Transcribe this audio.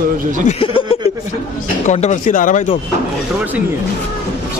Controversy ला रहा भाई तो। कंट्रोवर्सी नहीं है।